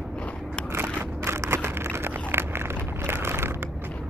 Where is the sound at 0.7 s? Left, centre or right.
Right.